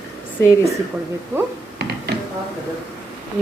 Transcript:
ಸೇರಿಸಿಕೊಳ್ಬೇಕು.